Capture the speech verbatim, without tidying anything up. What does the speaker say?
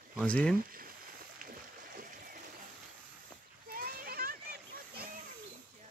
Mal sehen.